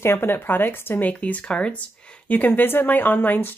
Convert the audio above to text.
Stampin' Up! Products to make these cards. You can visit my online